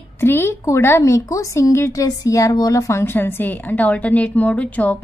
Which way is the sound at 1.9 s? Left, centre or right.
Left.